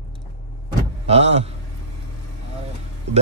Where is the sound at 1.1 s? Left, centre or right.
Right.